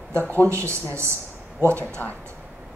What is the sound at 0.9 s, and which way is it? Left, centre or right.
Speech, right.